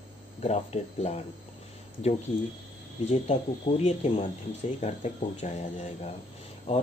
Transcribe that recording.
Grafted plant, जो कि विजेता को कोरियर के माध्यम से घर तक पहुंचाया जाएगा। और।